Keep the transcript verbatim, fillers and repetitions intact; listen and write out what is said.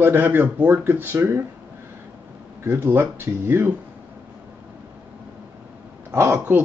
Glad to have you aboard, good sir. Good luck to you. Oh, cool.